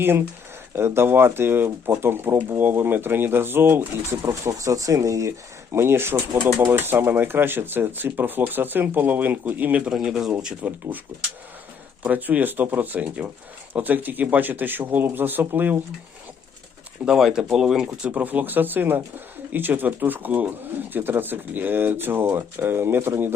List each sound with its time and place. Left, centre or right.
0.8 s speech: right
4.3 s speech: right
5.7 s speech: right
9.8 s speech: centre
10.6 s speech: right
12.0 s speech: right
17.1 s speech: centre
18.1 s speech: right